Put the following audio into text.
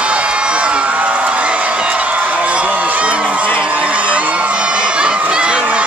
Now we're doing the swinging gate. Here he is, swinging gate, going for two.